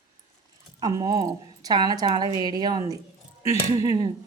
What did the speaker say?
అమ్మో, చాలా చాలా వేడిగా ఉంది.